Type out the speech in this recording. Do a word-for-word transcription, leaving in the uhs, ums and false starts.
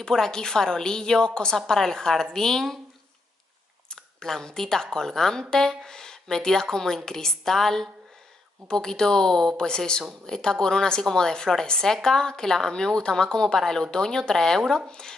Y por aquí farolillos, cosas para el jardín, plantitas colgantes, metidas como en cristal. Un poquito, pues eso, esta corona así como de flores secas, que la, a mí me gusta más como para el otoño, tres euros.